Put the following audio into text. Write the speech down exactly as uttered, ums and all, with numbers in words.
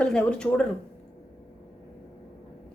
ఎవరు చూడరు.